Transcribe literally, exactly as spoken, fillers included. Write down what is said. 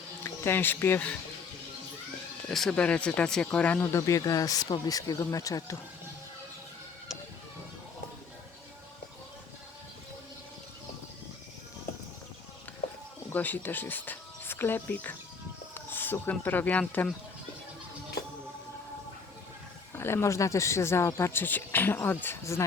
Ten śpiew to jest chyba recytacja Koranu, dobiega z pobliskiego meczetu. U Gosi też jest sklepik z suchym prowiantem, ale można też się zaopatrzyć od znajomych.